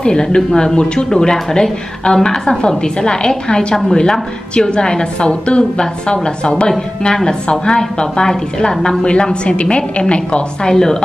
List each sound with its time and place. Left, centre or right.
0.0 s a woman's voice: centre
10.7 s speech: centre